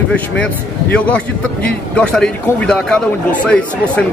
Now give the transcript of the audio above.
Investimentos. E eu gostaria de convidar cada um de vocês, se você não